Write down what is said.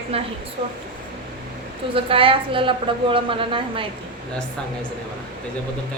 नाही, सोड तू. तुझं काय असलं लपडं गोळं मला नाही माहिती. जास्त सांगायचं नाही मला त्याच्याबद्दल काय.